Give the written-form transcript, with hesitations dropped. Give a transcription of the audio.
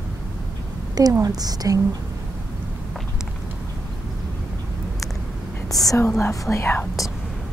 They won't sting. It's so lovely out.